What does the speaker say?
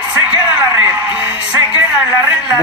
Se queda en la red, se queda en la red.